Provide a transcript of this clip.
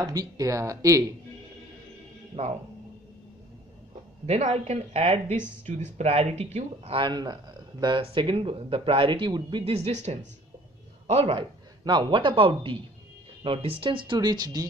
B, A. Now then I can add this to this priority queue, and the priority would be this distance. Alright, now what about D? Now distance to reach D.